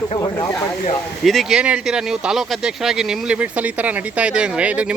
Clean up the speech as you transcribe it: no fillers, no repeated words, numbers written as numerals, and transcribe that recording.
ಇದಕ್ಕೆ ಏನು ಹೇಳ್ತೀರಾ ನೀವು ತಾಲೂಕು ಅಧ್ಯಕ್ಷರಾಗಿ? ನಿಮ್ಮ ಲಿಮಿಟ್ಸಲ್ಲಿ ಈ ಥರ ನಡೀತಾ ಇದೆ ಅಂದರೆ ಇದು ನಿಮ್ಮ.